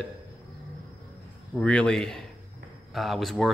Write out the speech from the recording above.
Really was worth.